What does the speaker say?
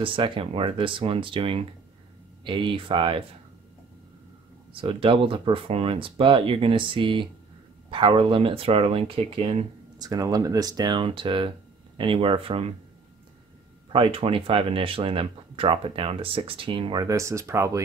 A second, where this one's doing 85. So double the performance, but you're going to see power limit throttling kick in. It's going to limit this down to anywhere from probably 25 initially and then drop it down to 16, where this is probably